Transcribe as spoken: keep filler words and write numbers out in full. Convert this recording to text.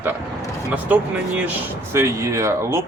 Так, наступний ніж — це є.